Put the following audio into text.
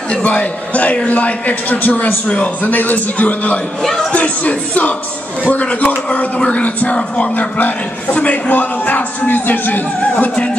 By higher life extraterrestrials, and they listen to it and they're like, this shit sucks! We're gonna go to Earth and we're gonna terraform their planet to make one of master musicians with tens